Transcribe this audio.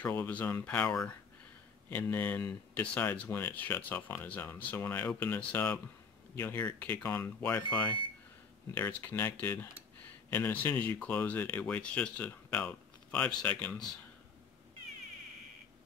Control of his own power and then decides when it shuts off on his own. So when I open this up, you'll hear it kick on Wi-Fi. There it's connected. And then as soon as you close it, it waits just about 5 seconds.